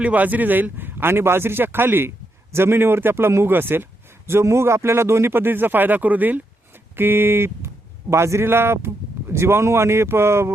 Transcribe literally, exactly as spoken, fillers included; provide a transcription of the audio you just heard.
आपली बाजरी जाईल आणि बाजरीच्या खाली जमिनीवरती आपला मूग असेल, जो मूग आपल्याला दोन्ही पद्धतीचा फायदा करू देईल की बाजरीला जीवाणू आणि प.